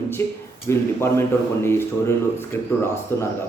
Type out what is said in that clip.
నుంచి వీళ్ళు డిపార్ట్మెంట్ వాళ్ళు కొన్ని స్టోరీలు స్క్రిప్ట్ రాస్తున్నారు.